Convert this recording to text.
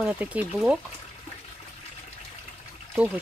У мене такий блок того.